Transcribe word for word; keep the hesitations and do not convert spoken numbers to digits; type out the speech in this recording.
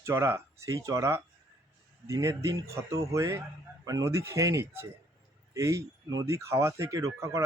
চড়া, সেই চড়া দিনের দিন ক্ষত হয়ে মানে নদী খেয়ে নিচ্ছে। এই নদী খাওয়া থেকে রক্ষা করা।